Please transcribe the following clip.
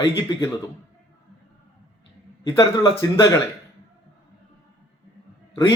വൈകിപ്പിക്കുന്നതും ഇത്തരത്തിലുള്ള ചിന്തകളെ.